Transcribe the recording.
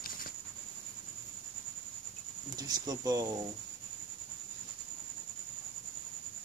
Disco ball.